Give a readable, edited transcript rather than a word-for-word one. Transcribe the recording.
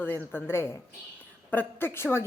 ಅಂತಂದರೆ ಪ್ರತ್ಯಕ್ಷವಾಗಿ.